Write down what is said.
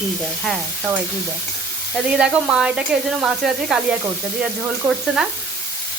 দেয়। হ্যাঁ, সবাইকেই দেয়। এদিকে দেখো মা এটাকে ওই জন্য মাছের আজকে কালিয়া করছে, এদিকে ঝোল করছে না।